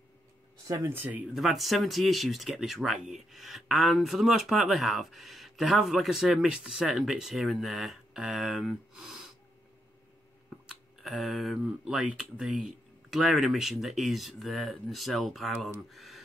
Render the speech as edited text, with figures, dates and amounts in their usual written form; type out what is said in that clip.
70. They've had 70 issues to get this right, and for the most part they have. They have, like I say, missed certain bits here and there. Like the glaring omission that is the nacelle pylon.